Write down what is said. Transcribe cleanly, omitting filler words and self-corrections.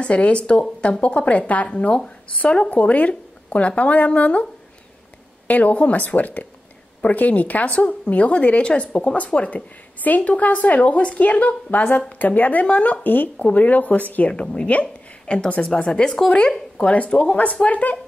Hacer esto, tampoco apretar, no, solo cubrir con la palma de la mano el ojo más fuerte. Porque en mi caso, mi ojo derecho es poco más fuerte. Si en tu caso el ojo izquierdo, vas a cambiar de mano y cubrir el ojo izquierdo. Muy bien. Entonces vas a descubrir cuál es tu ojo más fuerte.